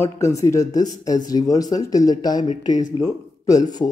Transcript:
Not consider this as reversal till the time it trades below 12.4.